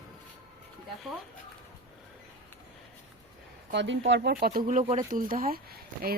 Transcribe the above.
দেখো কদিন পর পর কতগুলো করে তুলতে হয়। এই।